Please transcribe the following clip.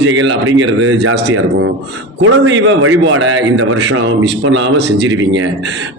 பூஜைகள் அப்படிங்கிறது ஜாஸ்தியாக இருக்கும். குலதெய்வ வழிபாடை இந்த வருஷம் மிஸ் பண்ணாமல் செஞ்சிருவீங்க.